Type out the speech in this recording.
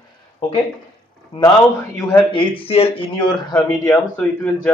Okay, now you have HCl in your medium, so it will